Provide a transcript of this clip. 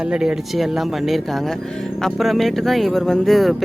கல்லடி அடித்து எல்லாம் பண்ணியிருக்காங்க. அப்புறமேட்டு தான் இவர் வந்து.